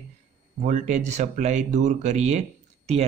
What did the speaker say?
Voltage supply દૂર કરીએ ત્યારે.